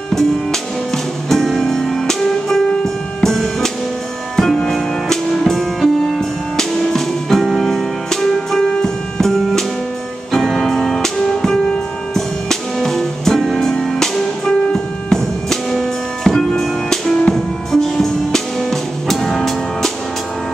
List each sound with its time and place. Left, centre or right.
0.1 s music: centre
10.3 s music: centre